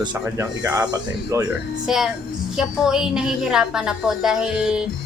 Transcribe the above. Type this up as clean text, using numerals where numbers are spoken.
Sa kanyang ikaapat na employer? Siya po ay nahihirapan na po dahil